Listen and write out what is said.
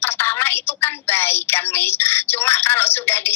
Pertama itu kan baik kan, Miss. Cuma kalau sudah di